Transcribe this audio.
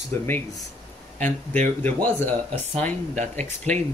To the maze. And there was a sign that explained.